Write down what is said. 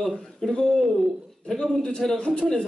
그리고 베가본드 차량 합천에서.